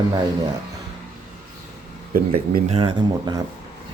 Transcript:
ข้างในเนี่ย เป็นเหล็กมิล5ทั้งหมดนะครับ